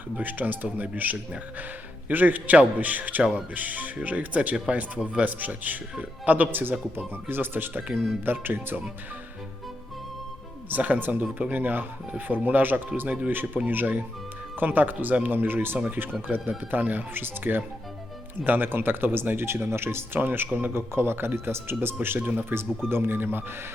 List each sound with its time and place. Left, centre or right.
0.2 s speech: right
10.7 s speech: right
20.7 s speech: right
22.2 s speech: right
22.9 s speech: right